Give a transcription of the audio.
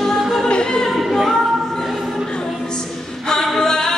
I'm